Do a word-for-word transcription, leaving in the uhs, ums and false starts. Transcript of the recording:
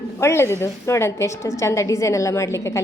ಒಳ್ಳೆದಿದು ನೋಡಂತೆ, ಎಷ್ಟು ಚಂದ ಡಿಸೈನ್ ಎಲ್ಲ ಮಾಡಲಿಕ್ಕೆ.